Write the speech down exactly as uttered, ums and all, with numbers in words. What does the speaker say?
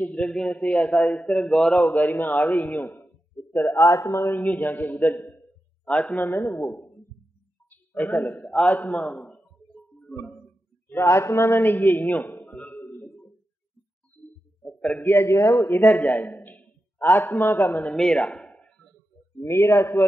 द्रव्यों से ऐसा इस तरह गौरव गरिमा आवे यूं, इस तरह आत्मा में यूं झांके उधर, आत्मा में ना वो ऐसा लगता है आत्मा में, तो आत्मा में ये यूं प्रज्ञा जो है वो इधर जाएगी। आत्मा का मन मेरा, मेरा स्वर।